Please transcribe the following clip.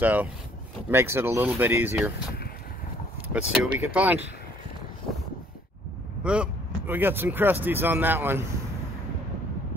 So makes it a little bit easier. Let's see what we can find. Well, we got some crusties on that one.